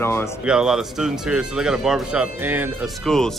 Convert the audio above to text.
We got a lot of students here, so they got a barbershop and a school.